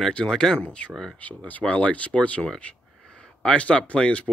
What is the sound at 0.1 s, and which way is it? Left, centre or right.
Speech, centre.